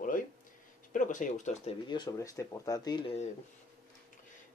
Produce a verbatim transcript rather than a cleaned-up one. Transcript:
Por hoy. Espero que os haya gustado este vídeo sobre este portátil. Eh,